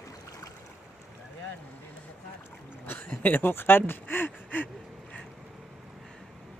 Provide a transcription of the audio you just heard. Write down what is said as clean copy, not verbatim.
Ayan, hindi nabukad. Bukad.